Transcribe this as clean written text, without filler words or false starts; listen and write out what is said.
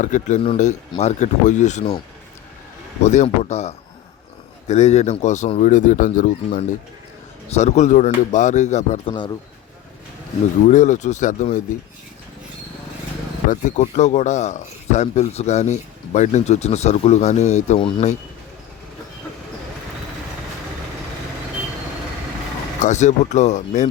మార్కెట్లు ఎన్ని ఉన్నాయి, మార్కెట్ పొజిషను ఉదయం పూట తెలియజేయడం కోసం వీడియో తీయటం జరుగుతుందండి. సరుకులు చూడండి, భారీగా పెడుతున్నారు. మీకు వీడియోలో చూస్తే అర్థమైంది. ప్రతి కొట్లో కూడా శాంపిల్స్ కానీ బయట నుంచి వచ్చిన సరుకులు కానీ అయితే ఉంటున్నాయి. కాసేపట్లో మెయిన్.